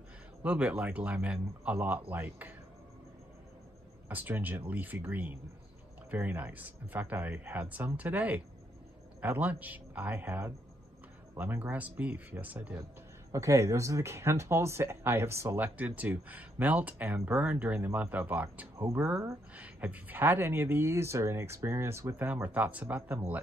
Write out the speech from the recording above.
A little bit like lemon, a lot like astringent leafy green. Very nice. In fact, I had some today at lunch. I had lemongrass beef. Yes, I did. Okay, those are the candles I have selected to melt and burn during the month of October. Have you had any of these or any experience with them or thoughts about them? Let